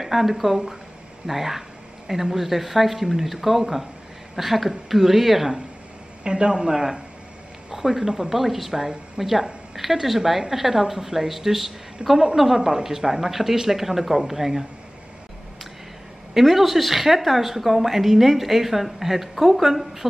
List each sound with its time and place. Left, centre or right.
0.0 s a woman's voice: centre
6.2 s a man's voice: right
8.4 s a woman's voice: centre
12.0 s a man's voice: right
12.4 s a woman's voice: centre
16.3 s a woman's voice: centre